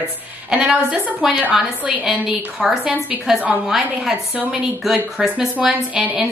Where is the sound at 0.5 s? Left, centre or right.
Centre.